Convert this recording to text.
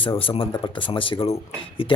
ಸಂಬಂಧಪಟ್ಟ ಸಮಸ್ಯೆಗಳು.